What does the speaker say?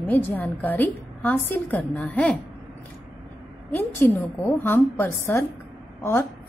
में जानकारी हासिल करना है। इन चिन्हों को हम परसर्ग और